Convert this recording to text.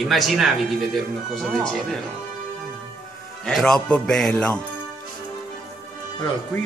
Immaginavi di vedere una cosa del genere? Eh? Troppo bello. Allora, qui.